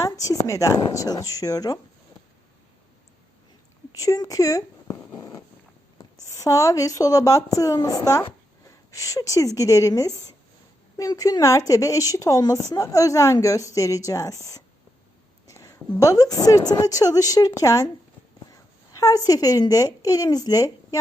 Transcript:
Çizmeden çalışıyorum. Çünkü sağa ve sola baktığımızda şu çizgilerimiz mümkün mertebe eşit olmasına özen göstereceğiz. Balık sırtını çalışırken her seferinde elimizle